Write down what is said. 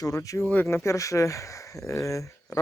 Urodziło jak na pierwszy.